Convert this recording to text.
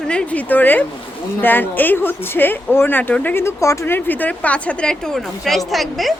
কটনের ভিতরে। দেন এই হচ্ছে ওড়নাটা, ওটা কিন্তু কটনের ভিতরে 5 হাতের একটা ওড়না। প্রাইস থাকবে?